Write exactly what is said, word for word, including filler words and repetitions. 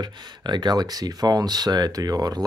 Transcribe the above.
uh, Galaxy phones uh, to your